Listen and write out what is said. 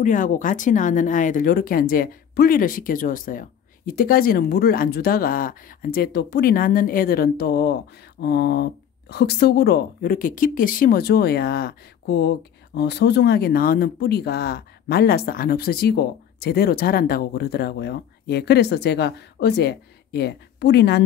뿌리하고 같이 나는 아이들 요렇게 이제 분리를 시켜 주었어요. 이때까지는 물을 안 주다가 이제 또 뿌리 났는 애들은 또 흙속으로 이렇게 깊게 심어 주어야 그 소중하게 나오는 뿌리가 말라서 안 없어지고 제대로 자란다고 그러더라고요. 예, 그래서 제가 어제 뿌리 난.